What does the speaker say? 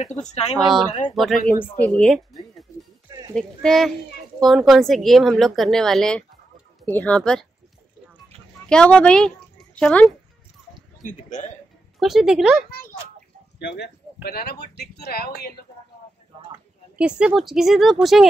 तो कुछ time water games के लिए। देखते हैं कौन कौन से गेम हम लोग करने वाले हैं यहाँ पर। क्या हुआ भाई श्रवण? कुछ नहीं दिख रहा? क्या हो गया? बनाना बोट दिख तो रहा है वो येलो कलर का। किससे पूछ, किसी से तो पूछेंगे।